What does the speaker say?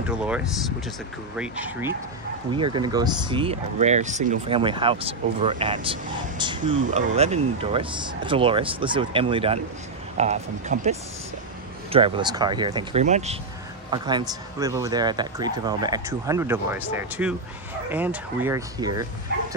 Dolores, which is a great street. We are going to go see a rare single family house over at 211 Dolores, listed with Emily Dunn from Compass. Driverless car here, thank you very much. Our clients live over there at that great development at 200 Dolores there too. And we are here to